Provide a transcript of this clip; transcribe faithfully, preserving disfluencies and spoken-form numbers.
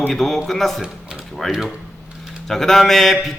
여기도 끝났어요. 이렇게 완료. 자, 그 다음에.